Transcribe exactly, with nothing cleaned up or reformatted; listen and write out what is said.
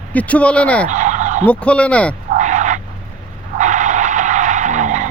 কিচ্ছু বলে না, মুখ খোলে না।